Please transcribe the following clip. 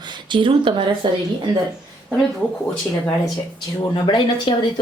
જીરું તમારા શરીરની અંદર તમને ભૂખ ઓછી લગાડે છે. જીરું નબળાઈ નથી આવતી.